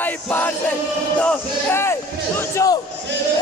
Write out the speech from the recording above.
Ay, parce. No, ¡ey! ¡Lucho!